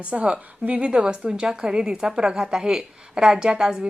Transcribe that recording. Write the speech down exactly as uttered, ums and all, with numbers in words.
सह विविध वस्तूंच्या खरेदीचा प्रघात आहे. राज्यात आज.